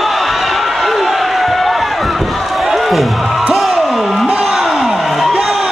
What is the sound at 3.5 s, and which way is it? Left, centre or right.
Music, centre.